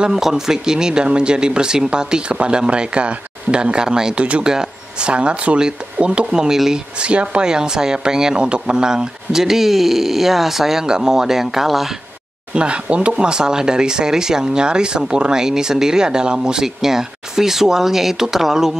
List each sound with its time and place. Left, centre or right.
0.1 s speech: centre
4.2 s speech: right
7.0 s speech: right; by 12.0 s centre
12.5 s speech: right